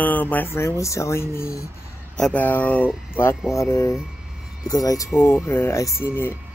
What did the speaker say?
My friend was telling me about Blackwater because I told her I seen it.